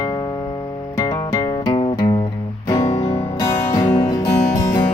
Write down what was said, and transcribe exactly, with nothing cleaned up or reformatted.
(no speech)